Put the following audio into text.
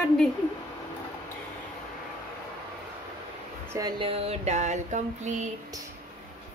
নেই। চলো, ডাল কমপ্লিট।